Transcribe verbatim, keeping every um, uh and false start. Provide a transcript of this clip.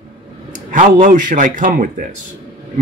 How low should I come with this?